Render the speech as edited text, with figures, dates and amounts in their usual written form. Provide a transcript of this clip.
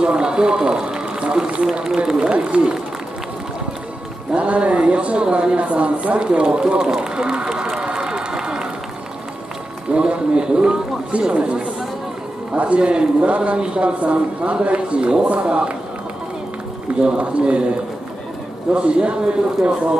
京都、昨日 200m 第1位。7レーン吉岡里奈さん、西京京都、400m1位の選手です。8レーン村上ひかるさん、神田一大阪。以上の8名で女子 200m 競争。